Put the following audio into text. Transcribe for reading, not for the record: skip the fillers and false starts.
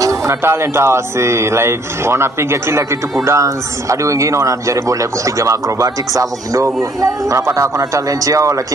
Kuna talent hawa si like wanapiga kila kitu kudance, hadi wengine wanajaribu like kupiga acrobatics hapo kidogo, unapata kuna talent yao lakini.